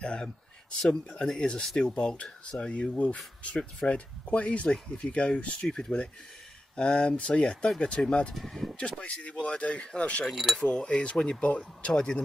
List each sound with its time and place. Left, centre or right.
0.0 s a sound: centre
1.0 s speech: centre
4.6 s speech: centre
8.4 s speech: centre
8.7 s speech: centre
10.3 s speech: centre
10.6 s speech: centre